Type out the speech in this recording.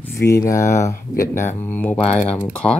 Vina Vietnam Mobile card.